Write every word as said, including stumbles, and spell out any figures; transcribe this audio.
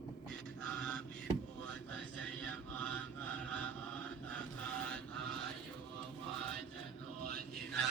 Etāpi buddhajayamaṅgalaaṭṭhagāthā yo vācano.